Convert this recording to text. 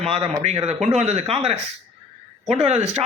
மாதம் அப்படிங்கிறத கொண்டு வந்தது காங்கிரஸ், கொண்டு வந்தது.